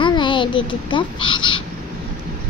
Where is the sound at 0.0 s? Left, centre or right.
Centre.